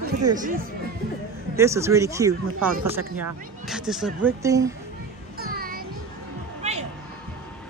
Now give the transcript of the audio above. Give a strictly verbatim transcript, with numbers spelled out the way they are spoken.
Look at this. This is really cute. Let me pause for a second, y'all. Got this little brick thing.